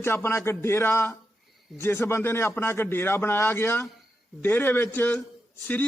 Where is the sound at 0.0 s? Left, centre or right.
Left.